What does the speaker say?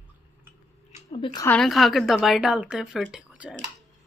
अभी खाना खा के दवाई डालते हैं, फिर ठीक हो जाएगा।